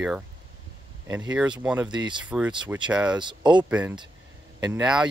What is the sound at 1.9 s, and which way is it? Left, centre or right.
Speech, centre.